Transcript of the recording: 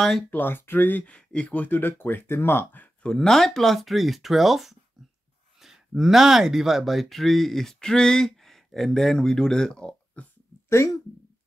9 plus 3 equals to the question mark. So 9 plus 3 is 12. 9 divided by 3 is 3. And then we do the thing.